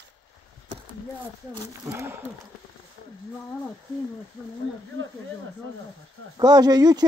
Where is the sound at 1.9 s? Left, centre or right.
Centre.